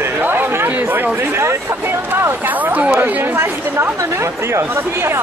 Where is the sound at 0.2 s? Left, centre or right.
Right.